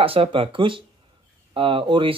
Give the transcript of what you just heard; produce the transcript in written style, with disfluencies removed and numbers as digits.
Sebagus.